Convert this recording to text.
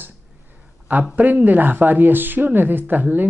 Aprende las variaciones de estas lenguas.